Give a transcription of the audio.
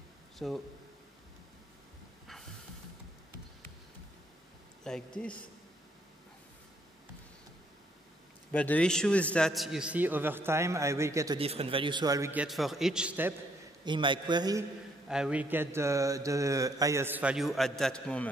So like this. But the issue is that, you see, over time, I will get a different value. So I will get for each step in my query, I will get the highest value at that moment.